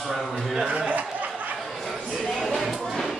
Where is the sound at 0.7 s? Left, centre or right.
Right.